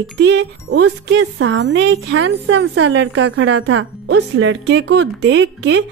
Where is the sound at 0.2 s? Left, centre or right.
Right.